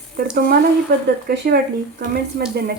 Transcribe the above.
तर तुम्हाला ही पद्धत कशी वाटली कमेंट्समध्ये नक्की.